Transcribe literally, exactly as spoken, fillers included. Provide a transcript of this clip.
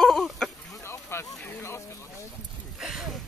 Du musst aufpassen, ich bin ausgerutscht.